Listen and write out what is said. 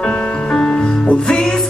Well, these